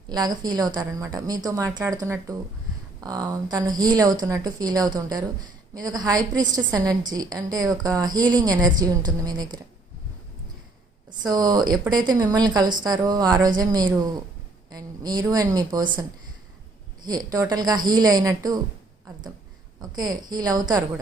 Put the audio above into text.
లాగా ఫీల్ అవుతారనమాట. మీతో మాట్లాడుతున్నట్టు, తను హీల్ అవుతున్నట్టు ఫీల్ అవుతుంటారు. మీది ఒక high priestess energy, అంటే ఒక హీలింగ్ ఎనర్జీ ఉంటుంది మీ దగ్గర. సో ఎప్పుడైతే మిమ్మల్ని కలుస్తారో ఆ రోజే మీరు and me person టోటల్గా హీల్ అయినట్టు అర్థం. ఓకే, హీల్ అవుతారు కూడా.